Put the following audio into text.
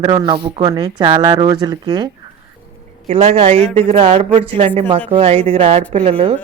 అందరం నవ్వుకొని చాలా రోజులకి. ఇలాగ ఐదుగురు ఆడపడుచులండి మాకు, ఐదుగురు ఆడపిల్లలు.